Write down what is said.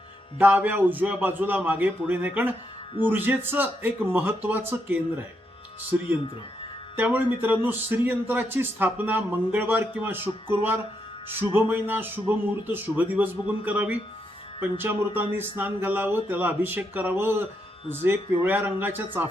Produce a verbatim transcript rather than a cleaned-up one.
डाव्या उजव्या बाजूला, मागे पुढे नाही, कारण ऊर्जेचं एक महत्वाचं केंद्र आहे श्रीयंत्र. त्यामुळे मित्रांनो, श्रीयंत्राची स्थापना मंगळवार किंवा शुक्रवार, शुभ महिना, शुभ मुहूर्त, शुभ दिवस बघून करावी. पंचामृतांनी स्नान घालावं, त्याला अभिषेक करावं. जे पिवळ्या रंगाच्या चाफ.